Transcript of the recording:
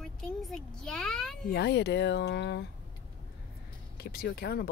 More things again? Yeah, you do. Keeps you accountable.